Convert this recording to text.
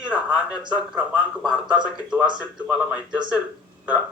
राहण्याचा क्रमांक भारताचा कितवा असेल तुम्हाला माहिती असेल तर?